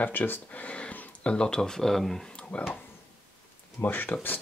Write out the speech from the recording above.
Have just a lot of, well, mushed up.